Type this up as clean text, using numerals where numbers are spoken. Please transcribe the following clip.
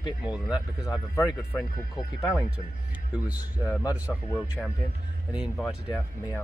Bit more than that, because I have a very good friend called Corky Ballington, who was motorcycle world champion, and he invited me out